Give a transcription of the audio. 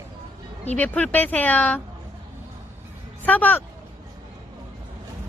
입에 풀 빼세요. 서벅.